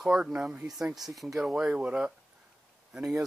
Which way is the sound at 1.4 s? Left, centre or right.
Centre.